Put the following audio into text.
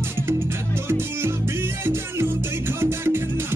এতগুলা বিয়ে যেন দেখা দেখেন না।